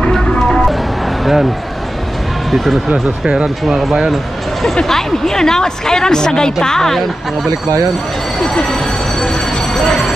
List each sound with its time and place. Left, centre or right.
0.0 s music: centre
1.2 s speech: centre
2.5 s speech: centre
2.9 s speech: right
3.6 s speech: centre
4.8 s a woman's voice: centre
8.4 s a sound: centre